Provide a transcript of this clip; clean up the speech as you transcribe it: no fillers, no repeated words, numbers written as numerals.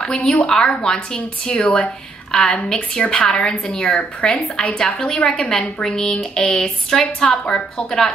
When you are wanting to mix your patterns and your prints, I definitely recommend bringing a striped top or a polka dot.